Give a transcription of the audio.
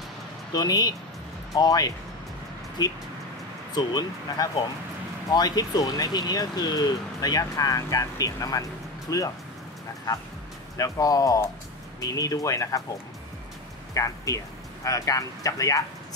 ตัวนี้ oil trip 0นะครับผม oil trip 0ในที่นี้ก็คือระยะทางการเปลี่ยนน้ำมันเครื่องนะครับ แล้วก็มีนี่ด้วยนะครับผม การเปลี่ยนการจับระยะ